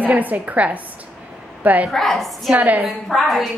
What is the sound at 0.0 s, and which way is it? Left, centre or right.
A woman's voice, right.